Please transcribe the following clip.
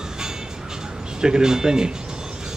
Stick it in a thingy.